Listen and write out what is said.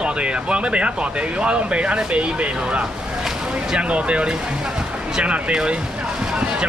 大块啦，无人欲卖遐大块，我拢卖按呢卖伊卖好啦。上五块你，上六块你。